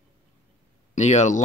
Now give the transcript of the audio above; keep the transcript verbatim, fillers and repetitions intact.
You got a